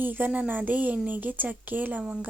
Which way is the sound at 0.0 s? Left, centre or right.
Right.